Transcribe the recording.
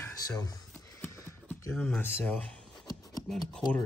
So giving myself about a quarter.